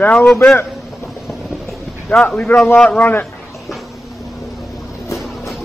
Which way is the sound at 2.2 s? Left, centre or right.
Centre.